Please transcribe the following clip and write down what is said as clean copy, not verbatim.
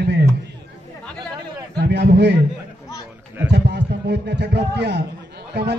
में कामयाब हुए। अच्छा पास था, मोहित ने अच्छा ड्रॉप किया। कमल।